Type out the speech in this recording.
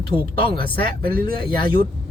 ถูกต้องอ่ะแซะไปเรื่อยๆอย่าหยุด